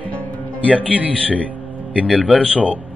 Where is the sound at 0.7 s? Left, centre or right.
Right.